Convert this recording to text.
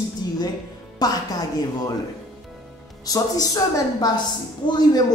Sitirè, pa ka gen vòlè. Sòti semèn pase pou rive.